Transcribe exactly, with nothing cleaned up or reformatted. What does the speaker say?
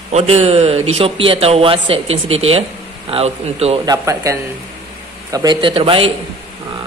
Order di Shopee atau WhatsApp Ken Sedete ya, ha, untuk dapatkan karburetor terbaik. Ha.